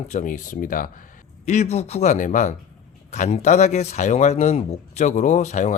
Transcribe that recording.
장점이 있습니다. 일부 구간에만 간단하게 사용하는 목적으로 사용하는.